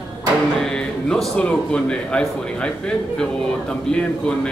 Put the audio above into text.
No solo con iPhone y iPad, pero también con